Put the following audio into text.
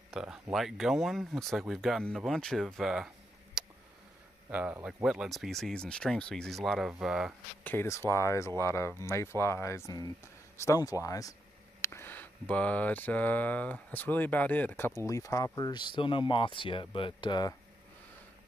The light going. Looks like we've gotten a bunch of like wetland species and stream species. A lot of caddis flies, a lot of mayflies and stoneflies. But that's really about it. A couple leaf hoppers. Still no moths yet, but